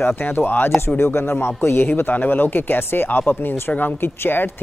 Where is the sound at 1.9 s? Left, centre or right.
Left.